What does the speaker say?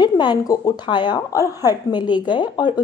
Man को उठाया और हट में ले गए और।